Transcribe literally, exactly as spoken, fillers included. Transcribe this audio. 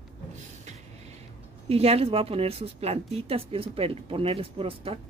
Y ya les voy a poner sus plantitas. Pienso ponerles puros cactus.